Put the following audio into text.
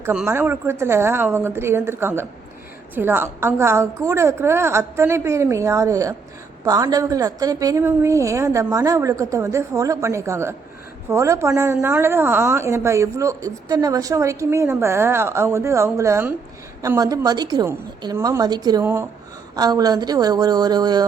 மன ஒழுக்கத்தில் அவங்க வந்துட்டு இருந்திருக்காங்க. சரிங்களா? அங்கே கூட இருக்கிற அத்தனை பேருமே, யார், பாண்டவர்கள் அத்தனை பேருமே அந்த மன ஒழுக்கத்தை வந்து ஃபாலோ பண்ணியிருக்காங்க. ஃபாலோ பண்ணதுனால தான் நம்ம இத்தனை வருஷம் வரைக்குமே நம்ம அவங்க வந்து அவங்கள நம்ம வந்து மதிக்கிறோம், என்னமா மதிக்கிறோம். அவங்கள வந்துட்டு ஒரு ஒரு ஒரு.